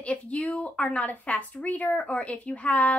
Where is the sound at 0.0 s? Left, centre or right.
Left.